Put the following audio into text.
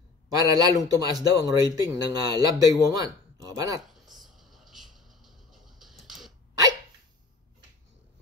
Para lalong tumaas daw ang rating ng Love Thy Woman. O, banat. Ay!